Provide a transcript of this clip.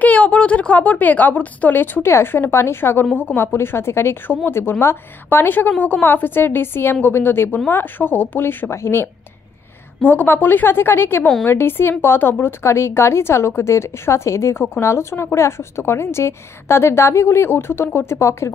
এই অবরোধের খবর পেয়ে অবরোধস্থলে ছুটে আসেন পানিসাগর মহকুমা পুলিশ আধিকারিক সৌম্য দেববর্মা, পানিসাগর মহকুমা অফিসের ডিসিএম গোবিন্দ দেববর্মা সহ পুলিশ বাহিনী। মহকুমা পুলিশ আধিকারিক এবং ডিসিএম পথ অবরোধকারী গাড়ি চালকদের সাথে দীর্ঘক্ষণ আলোচনা করে আশ্বস্ত করেন যে তাদের দাবিগুলি ঊর্ধ্বতন কর্তৃপক্ষের।